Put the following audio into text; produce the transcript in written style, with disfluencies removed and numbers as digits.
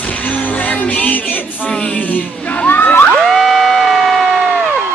You and me get free.